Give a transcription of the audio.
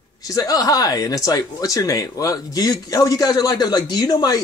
She's like, oh, hi. And it's like, what's your name? Well, you guys are locked up. Like, do you know my